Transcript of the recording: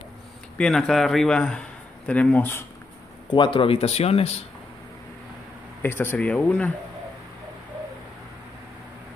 Bien, acá arriba tenemos cuatro habitaciones. Esta sería una.